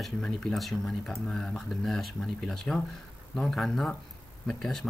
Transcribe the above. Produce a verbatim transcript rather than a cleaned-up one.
ال manipulation، ما خدمناش manipulation، donc عندنا ما كاش.